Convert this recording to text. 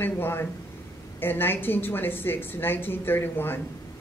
And 1926 to 1931.